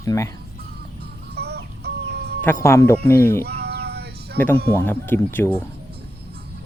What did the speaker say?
เห็นไหม ถ้าความดกนี่ ไม่ต้องห่วงครับกิมจู